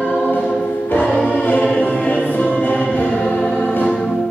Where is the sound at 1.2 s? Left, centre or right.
Left.